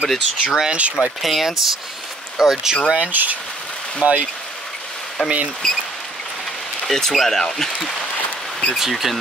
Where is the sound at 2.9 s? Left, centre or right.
Right.